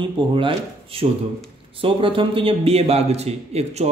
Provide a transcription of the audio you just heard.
પહોળાઈ શોધો. સૌપ્રથમ તો અહીંયા બે બાગ છે, એક.